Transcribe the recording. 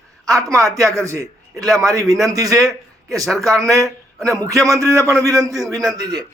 આત્મહત્યા કરશે. એટલે મારી વિનંતી છે કે સરકારને અને મુખ્યમંત્રીને પણ વિનંતી છે.